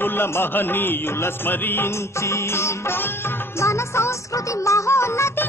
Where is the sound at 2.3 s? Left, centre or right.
Left.